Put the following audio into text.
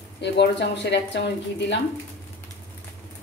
এই বড় চামচের 1 চামচ ঘি দিলাম।